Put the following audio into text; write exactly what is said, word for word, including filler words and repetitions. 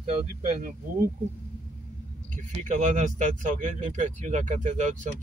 De Pernambuco, que fica lá na cidade de Salgueiro, bem pertinho da Catedral de São